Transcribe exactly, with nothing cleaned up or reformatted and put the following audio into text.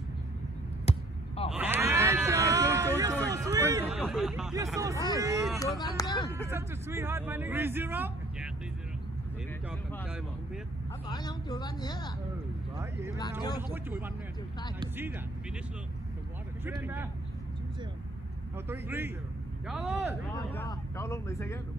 Oh. You're so sweet. You're so sweet. Chùi banh nhá. Such a sweetheart, my nigga. Three zero. Yeah, three zero. Điểm cho cần chơi mà không biết. Không phải không chùi banh gì hết à. Ừ, bởi vậy mới Làm Chùi không có chùi banh nè. Chùi tay. I see that. Finish luôn. The water dripping down. Two zero. No, three. Three. Cho luôn. Cho luôn đi xe ghép.